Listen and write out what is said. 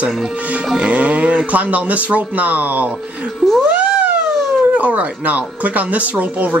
And climb down this rope now. Woo! Alright, now click on this rope over